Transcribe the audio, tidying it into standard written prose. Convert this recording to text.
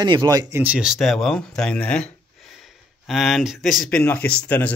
Plenty of light into your stairwell down there. And this has been like it's done as a